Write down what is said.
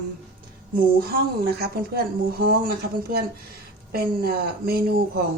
หมูฮ้องนะคะเพื่อนๆหมูฮ้องนะคะเพื่อนๆ เป็นเมนูของ